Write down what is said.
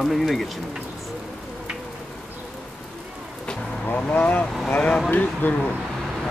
Yine geçinemiyoruz. Valla bayağı bir durgun.